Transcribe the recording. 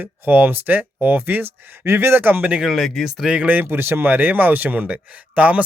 Home stay, office, വിവിധ കമ്പനികളിലേക്ക് സ്ത്രീകളെയും പുരുഷന്മാരെയും ആവശ്യമുണ്ട്. താമസ.